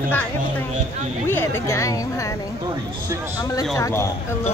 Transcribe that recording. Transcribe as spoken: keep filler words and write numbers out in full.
About everything. We at the game, honey. I'm gonna let y'all get a little.